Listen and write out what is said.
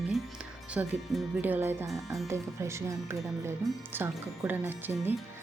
So వీడియోలో అయితే అంత ఇంకా ఫ్రెష్గా అనిపించడం లేదు. సో అక్కకు కూడా నచ్చింది.